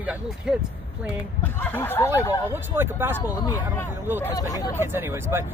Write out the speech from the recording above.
We got little kids playing beach volleyball. It looks more like a basketball to me. I don't know if they're little kids, but hey, they're kids anyways. But